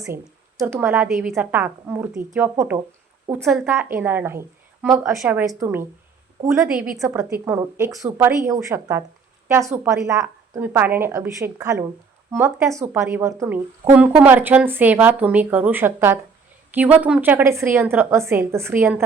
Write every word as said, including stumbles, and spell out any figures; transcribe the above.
असेल तर तुम्हाला देवीचा टाक, मूर्ती किंवा फोटो उचलता येणार नाही. मग अशा वेळेस तुम्ही कुलदेवीचं प्रतीक म्हणून एक सुपारी घेऊ शकतात. त्या सुपारीला तुम्ही पाण्याने अभिषेक घालून मग त्या सुपारीवर तुम्ही कुंकुमार्चन सेवा तुम्ही करू शकतात किंवा तुमच्याकडे श्रीयंत्र असेल तर श्रीयंत्र.